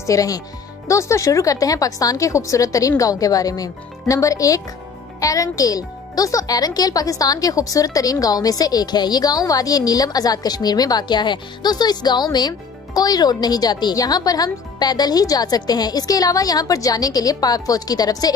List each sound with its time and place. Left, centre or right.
0.0 s speech: left